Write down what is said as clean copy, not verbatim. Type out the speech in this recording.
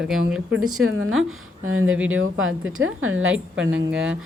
உங்களுக்கு பிடிச்சிருந்ததுன்னா இந்த வீடியோவை பார்த்துட்டு லைக் பண்ணுங்கள்.